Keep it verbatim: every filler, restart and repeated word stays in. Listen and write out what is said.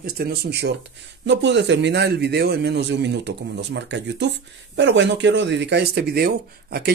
Este no es un short. No pude terminar el video en menos de un minuto como nos marca YouTube. Pero bueno, quiero dedicar este video a aquellos